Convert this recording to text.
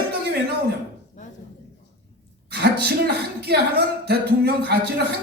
덕이 왜 나오냐고. 가치를 함께하는 대통령, 가치를